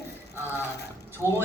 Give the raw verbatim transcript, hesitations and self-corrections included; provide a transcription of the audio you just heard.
어, 좋은.